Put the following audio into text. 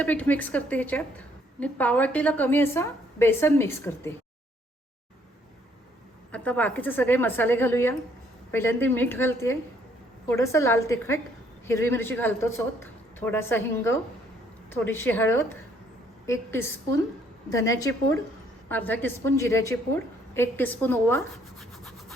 पीठ मिक्स करते ह्याच्यात आणि पाववाटीला कमी असा बेसन मिक्स करते. आता बाकीचे सगळे मसाले घालूया. पहिल्यांदा मीठ घालते, थोडंसं लाल तिखट, हिरवी मिरची घालतोच आहोत, थोडासा हिंग, थोडीशी हळद, 1 टीस्पून धन्याची पूड, अर्धा टीस्पून जिऱ्याची पूड, 1 टीस्पून ओवा.